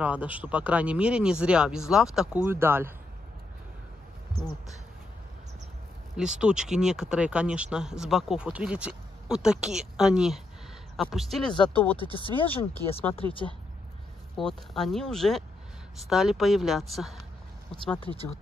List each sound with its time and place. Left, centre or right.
0.0 s speech: centre
6.1 s speech: centre
12.0 s speech: left
13.2 s speech: centre
14.3 s speech: centre